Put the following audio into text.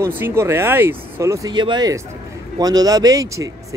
Con 5 reais, solo se lleva esto. Cuando da 20, se